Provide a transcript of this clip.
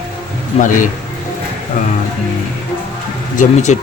మరి జమ్మి చెట్టు.